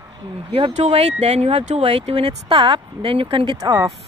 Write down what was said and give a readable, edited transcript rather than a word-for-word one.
You have to wait, then you have to wait when it stop, then you can get off.